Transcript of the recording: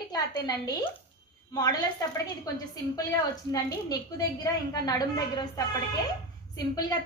క్లాతేనండి. Model వచ్చేటప్పటికి ఇది కొంచెం సింపుల్ గా వచ్చిందండి. నెక్ దగ్గర ఇంకా నడుము దగ్గర వచ్చేటప్పటికే సింపుల్ గా.